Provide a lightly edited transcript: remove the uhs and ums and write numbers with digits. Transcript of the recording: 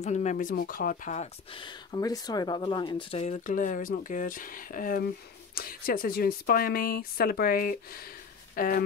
From the Memories and More card packs. I'm really sorry about the lighting today, the glare is not good. So yeah, it says you inspire me, celebrate.